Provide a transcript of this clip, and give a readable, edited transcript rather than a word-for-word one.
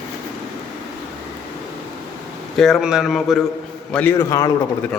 കയറുമ്പോൾ തന്നെ നമുക്കൊരു വലിയൊരു ഹാൾ ഇവിടെ കൊടുത്തിട്ടുണ്ട്.